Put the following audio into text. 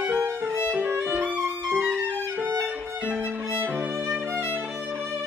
(no speech)